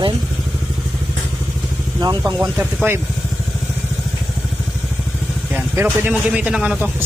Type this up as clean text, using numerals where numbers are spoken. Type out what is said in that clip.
Rin ng pang 135. Yan. Pero pwede mong gamitin ng ano to.